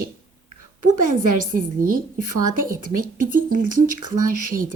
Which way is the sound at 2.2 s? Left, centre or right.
Right.